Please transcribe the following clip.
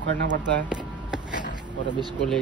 करना पड़ता है। और अब इसको ले।